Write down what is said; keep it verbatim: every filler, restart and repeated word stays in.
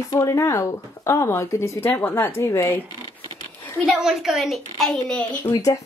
Falling out. Oh my goodness, we don't want that, do we? We don't want to go in A and E. We definitely.